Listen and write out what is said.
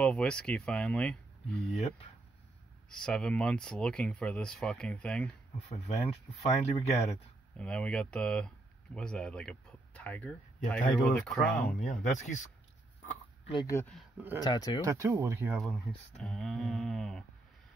12 whiskey finally. Yep. 7 months looking for this fucking thing. Finally we get it. And then we got the, what is that, like a tiger? Yeah, tiger with a crown. Yeah, that's his like a tattoo. Tattoo what he have on his thing. Oh.